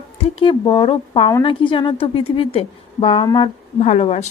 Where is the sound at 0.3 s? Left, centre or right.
Centre.